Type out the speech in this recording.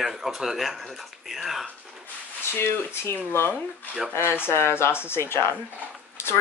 Yeah. To Team Loong. Yep. And it says Austin St. John. So we're